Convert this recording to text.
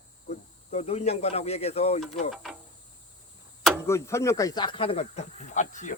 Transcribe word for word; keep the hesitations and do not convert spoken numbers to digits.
그, 또 노인 양반하고 얘기해서 이거 이거 설명까지 싹 하는 걸 다 봤지요.